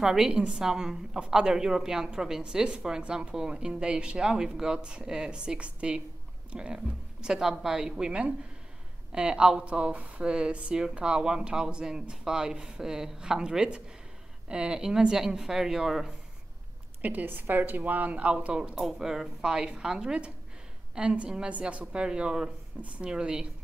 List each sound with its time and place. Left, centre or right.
0.0 s speech: centre
17.0 s a woman's voice: right
18.8 s speech: centre